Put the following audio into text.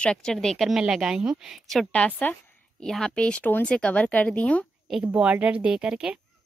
Structure देकर मैं लगाई हूँ छोटा सा, यहाँ पे स्टोन से कवर कर दी हूँ एक बॉर्डर दे करके।